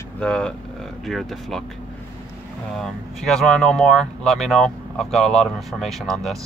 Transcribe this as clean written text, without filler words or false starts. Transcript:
The rear difflock. If you guys want to know more, let me know. I've got a lot of information on this.